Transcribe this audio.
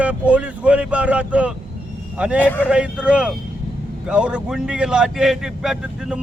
Police ಗೋಳಿಬಾರಾತು. ಅನೇಕ ರೈತರು ಅವರ ಗುಂಡಿಗೆ ಲಾಠಿ ಏಟಿ ಪೆಟ್ಟು ತಿಂದು.